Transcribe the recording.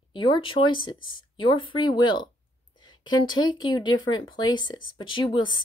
Your choices, your free will can take you different places, but you will